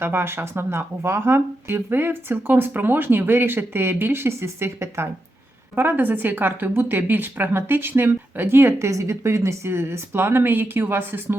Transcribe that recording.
Ваша основна увага, і ви цілком спроможні вирішити більшість із цих питань. Порада за цією картою: бути більш прагматичним, діяти з відповідності з планами, які у вас існують.